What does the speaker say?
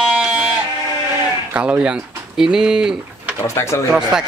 Kalau yang ini Cross Texel. Cross.